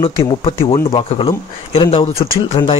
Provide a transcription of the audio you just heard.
331 வாக்குகளும், இரண்டாவது சுற்றில் 2000.